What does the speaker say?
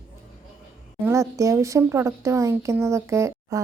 ഞങ്ങൾ അത്യാവശ്യം പ്രൊഡക്റ്റ് വാങ്ങിക്കുന്നതൊക്കെ.